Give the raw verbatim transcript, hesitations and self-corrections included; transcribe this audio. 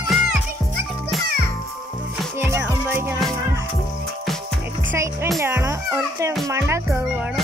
ഇങ്ങനെ സംഭവിക്കണം. എക്സൈറ്റ്മെന്റ് ആണ്. ഒരുത്തൻ മണ്ട കയറുവാണ്.